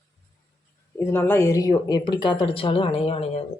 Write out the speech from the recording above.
இது நல்லா எரியும். எப்படி காற்றடிச்சாலும் அணையாது.